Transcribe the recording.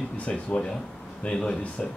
This side is white, Then you look at this side.